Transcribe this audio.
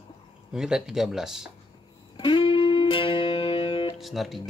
Ini fret 13. Senar 3.